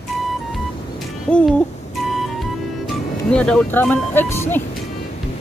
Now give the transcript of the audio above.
Ini ada Ultraman X nih.